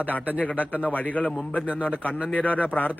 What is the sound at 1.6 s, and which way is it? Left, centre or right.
Speech, right.